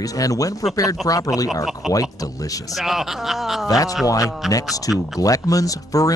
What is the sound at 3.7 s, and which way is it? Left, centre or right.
Speech, left.